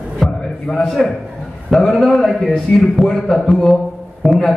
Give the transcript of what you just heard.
Para ver qué iban a hacer. La verdad, hay que decir, Puerta tuvo una